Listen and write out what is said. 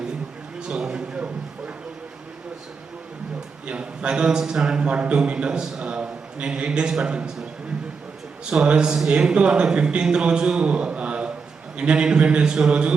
So yeah, 5642 meters. నేను 8 days పట్టింది sir. So I was aim to అంటే 15th రోజు, Indian independence day రోజు.